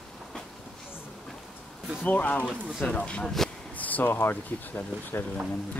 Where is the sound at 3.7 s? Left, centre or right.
Left.